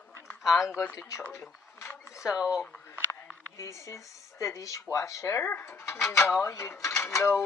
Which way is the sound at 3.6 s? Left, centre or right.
Left.